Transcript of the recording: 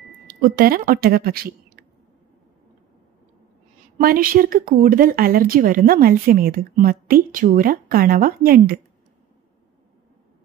ഉത്തരം ഒട്ടകപ്പക്ഷി. മനുഷ്യർക്ക് കൂടുതൽ അലർജി വരുന്ന മത്സ്യമേത്? മത്തി, ചൂര, കണവ, ഞണ്ട്.